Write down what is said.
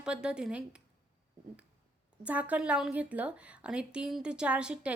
पद्धतीने झाकण लावून घेतलं आणि 3 ते 4 शिट्ट्या.